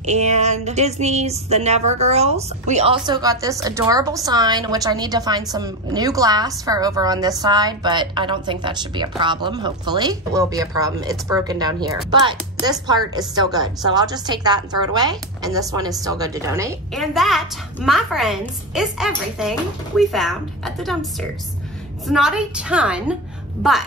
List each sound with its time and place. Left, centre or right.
0.0 s a woman's voice: right
16.9 s a woman's voice: centre